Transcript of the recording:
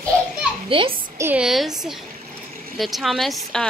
This is the Thomas